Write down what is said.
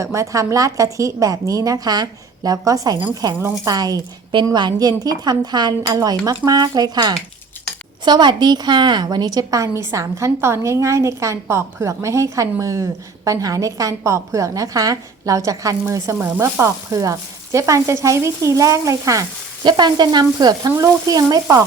มาทำราดกะทิแบบนี้นะคะ แล้วก็ใส่น้ำแข็งลงไป เป็นหวานเย็นที่ทำทานอร่อยมากๆเลยค่ะ สวัสดีค่ะ วันนี้เจ๊ปานมี 3 ขั้นตอนง่ายๆ ในการปอกเผือกไม่ให้คันมือ ปัญหาในการปอกเผือกนะคะ เราจะคันมือเสมอเมื่อปอกเผือก เจ๊ปานจะใช้วิธีแรกเลยค่ะ เจ๊ปานจะนำเผือกทั้งลูกที่ยังไม่ปอก